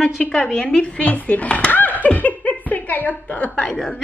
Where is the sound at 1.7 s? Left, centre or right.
Left.